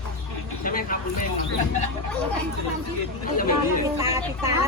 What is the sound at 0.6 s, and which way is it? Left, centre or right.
Vehicle, centre.